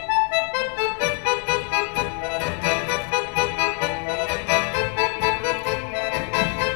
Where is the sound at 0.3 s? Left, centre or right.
Left.